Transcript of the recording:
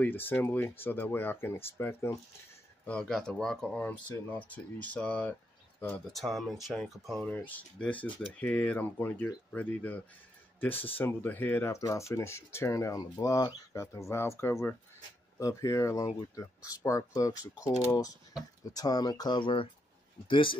Assembly, so that way I can inspect them. Got the rocker arm sitting off to each side, the timing chain components. This is the head. I'm going to get ready to disassemble the head after I finish tearing down the block. Got the valve cover up here along with the spark plugs, the coils, the timing cover. This